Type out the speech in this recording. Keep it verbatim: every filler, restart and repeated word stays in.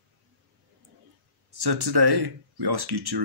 So today we ask you to